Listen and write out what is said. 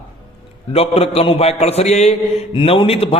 Doctor Kanubhai કળસરિયાએ Navnitbhai.